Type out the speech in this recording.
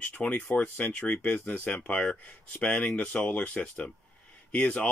24th century business empire spanning the solar system. He is